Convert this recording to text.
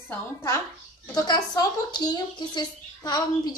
Tá? Vou tocar só um pouquinho, porque vocês estavam me pedindo.